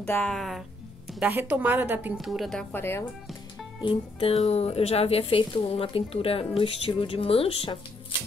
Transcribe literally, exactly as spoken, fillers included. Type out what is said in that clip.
Da, da retomada da pintura da aquarela. Então, eu já havia feito uma pintura no estilo de mancha.